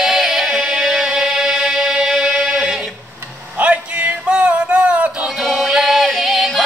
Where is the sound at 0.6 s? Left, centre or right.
Centre.